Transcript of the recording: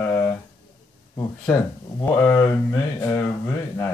Sen. Nee.